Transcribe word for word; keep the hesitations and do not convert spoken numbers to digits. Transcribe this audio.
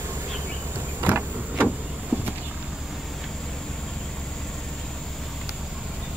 (no speech)